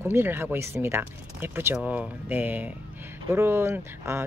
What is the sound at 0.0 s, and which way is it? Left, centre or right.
Speech, centre.